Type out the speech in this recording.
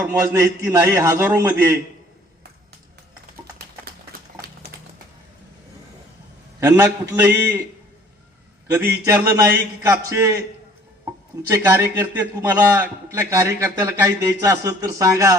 मोजण्या इतकी नाही, हजारोमध्ये. त्यांना कुठलंही कधी विचारलं नाही की कापसे तुमचे कार्यकर्ते, तुम्हाला कुठल्या कार्यकर्त्याला काही द्यायचं असेल तर सांगा.